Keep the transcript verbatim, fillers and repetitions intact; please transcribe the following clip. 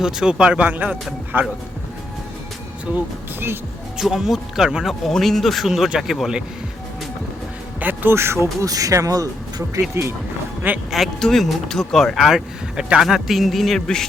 হচ্ছে ওপার বাংলা, অর্থাৎ ভারত। তো কি চমৎকার, মানে অনিন্দ্য সুন্দর যাকে বলে, এত সবুজ শ্যামল প্রকৃতি, মানে একদমই মুগ্ধকর। আর টানা তিন দিনের বৃষ্টি।